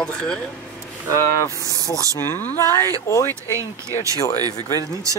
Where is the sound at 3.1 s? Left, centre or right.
Left.